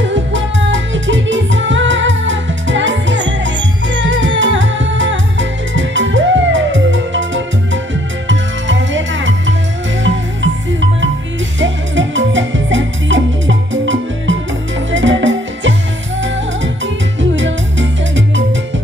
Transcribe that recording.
Pulang di saat.